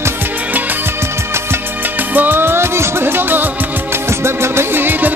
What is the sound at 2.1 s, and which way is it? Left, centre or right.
Music, right.